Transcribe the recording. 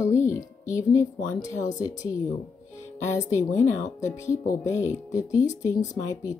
Believe, even if one tells it to you. As they went out, the people begged that these things might be